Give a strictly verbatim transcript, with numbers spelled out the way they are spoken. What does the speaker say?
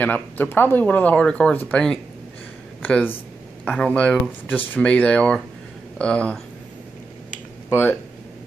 And I, they're probably one of the harder cars to paint, because I don't know, just to me they are. Uh, but.